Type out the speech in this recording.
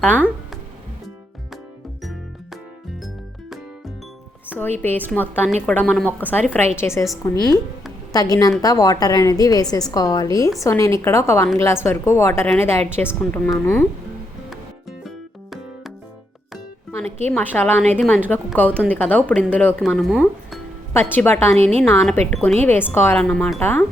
So ఈ paste మొత్తాన్ని కూడా మనం ఒక్కసారి ఫ్రై చేసేసుకుని తగినంత వాటర్ అనేది వేసేసుకోవాలి. సో నేను ఇక్కడ ఒక 1 గ్లాస్ వరకు వాటర్ అనేది యాడ్ చేసుకుంటున్నాను. మనకి మసాలా అనేది మంచిగా కుక్ అవుతుంది కదా. ఇప్పుడు ఇందులోకి మనము పచ్చి బఠానీని నానబెట్టుకుని వేసుకోవాలన్నమాట.